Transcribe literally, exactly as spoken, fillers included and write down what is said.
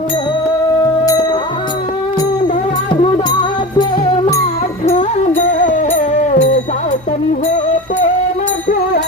दया दुधाचे माठ ग, सावतनी होते.